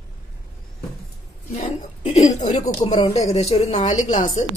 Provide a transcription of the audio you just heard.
ഞാൻ ഒരു കുക്കുംബർ കൊണ്ട് ഏകദേശം ഒരു 4 ഗ്ലാസ്.